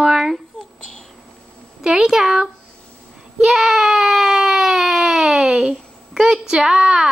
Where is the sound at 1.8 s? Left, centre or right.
Centre.